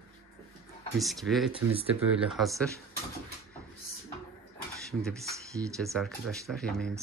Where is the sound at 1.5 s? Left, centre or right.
Centre.